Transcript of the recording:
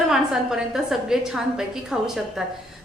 माणसांपर्यंत सगळे छानपैकी खाऊ शकतात.